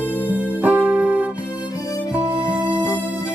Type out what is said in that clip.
(no speech)